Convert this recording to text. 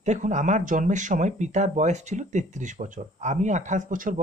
দেখুন, আমার জন্মের সময় পিতার বয়স ছিল 33 বছর। আমি 28 বছর।